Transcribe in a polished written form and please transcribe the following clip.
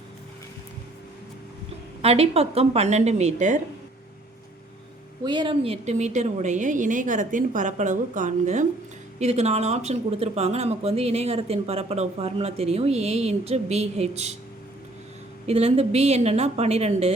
அடிப்பக்கம் 12 metre, உயரம் 8 metre உடைய இணைகரத்தின் பரப்பளவு காண்க. இதுக்கு 4 ஆப்ஷன் கொடுத்துருப்பாங்க. நமக்கு வந்து இணைகரத்தின் பரப்பளவு ஃபார்முலா தெரியும், A into pH. இதுலேருந்து பி என்னென்னா 12.